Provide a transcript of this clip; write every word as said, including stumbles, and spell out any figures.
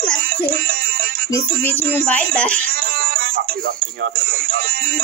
Porque nesse vídeo não vai dar.